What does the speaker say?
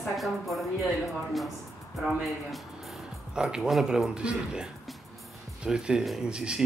Sacan por día de los hornos, promedio? Ah, qué buena pregunta hiciste. Estuviste incisiva.